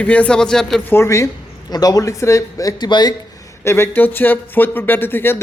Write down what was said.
TVS Apache RTR 4V double ডিস্কের একটি bike. এই বাইকটি হচ্ছে ফরিদপুর ব্যাটারি থেকে।